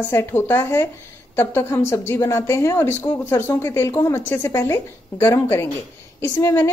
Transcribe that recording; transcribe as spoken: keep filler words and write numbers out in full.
Set होता है तब तक हम सब्जी बनाते हैं। और इसको सरसों के तेल को हम अच्छे से पहले गर्म करेंगे। इसमें मैंने